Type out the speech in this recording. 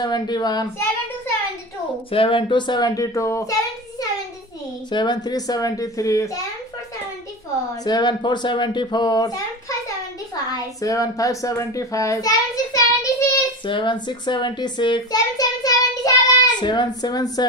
71, 7 2 72, 7 2 72, 7 3 73, 7 3 73, 7 4 74, 7 4 74, 7 5 75, 7 5 75, 7 6 76, 7 6 76, 7 7 77, 7 7.